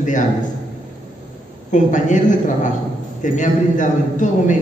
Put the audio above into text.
Leales, compañeros de trabajo que me han brindado en todo momento.